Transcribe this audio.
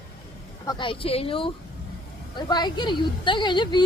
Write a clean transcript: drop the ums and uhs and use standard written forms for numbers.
അപ്പൊ കഴിച്ചു കഴിഞ്ഞു. ഒരു ഭയങ്കര യുദ്ധം കഴിഞ്ഞ.